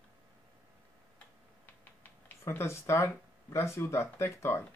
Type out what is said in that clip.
Phantasy Star Brasil da Tectoy.